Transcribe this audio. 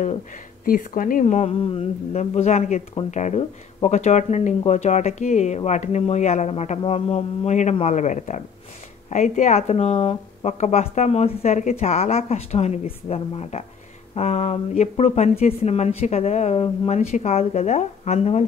తీసుకొని భుజానికి ఎత్తుకుంటాడు. ఒక చోట నుండి ఇంకో చోటకి వాటిని మోయాలన్నమాట. మోయడం మొదలు పెడతాడు. అయితే అతను ఒక్క బస్తా మోసేసరికి చాలా కష్టం అనిపిస్తుంది అనమాట. ఎప్పుడు పనిచేసిన మనిషి కదా, మనిషి కాదు కదా, అందువల్ల.